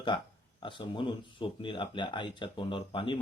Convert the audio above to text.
का, असं म्हणून स्वप्नील आपल्या आईच्या तोंडावर पाणी.